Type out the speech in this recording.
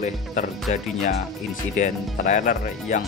Terjadinya insiden trailer yang